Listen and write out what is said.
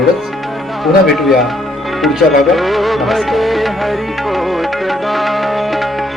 एवढंच. पुन्हा भेटूया पुढच्या भागात. नमस्कार. हरि को सदा.